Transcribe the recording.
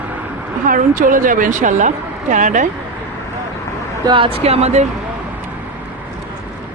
হারুন চলে যাবে ইনশাল্লাহ কানাডায়। তো আজকে আমাদের।